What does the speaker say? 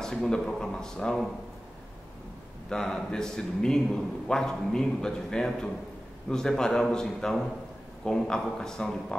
Segunda proclamação desse domingo, do quarto domingo do Advento, nos deparamos então com a vocação de